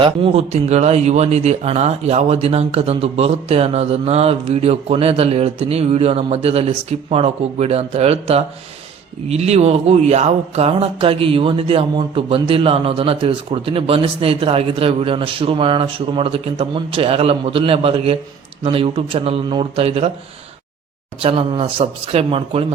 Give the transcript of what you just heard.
3 ತಿಂಗಳ ಯುವ ನಿಧಿ ಹಣ ಯಾವ ದಿನಾಂಕದಂದು ಬರುತ್ತೆ ಅನ್ನೋದನ್ನ ವಿಡಿಯೋ ಕೊನೆಯಲ್ಲಿ ಹೇಳ್ತೀನಿ. ವಿಡಿಯೋನ ಮಧ್ಯದಲ್ಲಿ ಸ್ಕಿಪ್ ಮಾಡೋಕೆ ಹೋಗಬೇಡಿ ಅಂತ ಹೇಳ್ತಾ, ಇಲ್ಲಿವರೆಗೂ ಯಾವ ಕಾರಣಕ್ಕಾಗಿ ಯುವ ನಿಧಿ ಅಮೌಂಟ್ ಬಂದಿಲ್ಲ ಅನ್ನೋದನ್ನ ತಿಳಿಸ್ಕೊಡ್ತೀನಿ. ಬನ್ನಿ ಸ್ನೇಹಿತರೆ, ಹಾಗಿದ್ರೆ ವಿಡಿಯೋನ ಶುರು ಮಾಡೋಣ. ಶುರು ಮಾಡೋದಕ್ಕಿಂತ ಮುಂಚೆ ಯಾರೆಲ್ಲ ಮೊದಲನೇ ಬಾರಿಗೆ ನನ್ನ ಯೂಟ್ಯೂಬ್ ಚಾನಲ್ ನೋಡ್ತಾ ಇದ್ದೀರಾ, ಚಾನಲ್ನ ಸಬ್ಸ್ಕ್ರೈಬ್ ಮಾಡ್ಕೊಳ್ಳಿ.